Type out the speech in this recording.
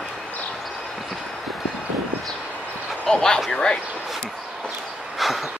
Oh wow, you're right.